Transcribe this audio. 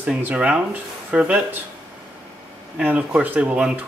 Things around for a bit, and of course they will untwist.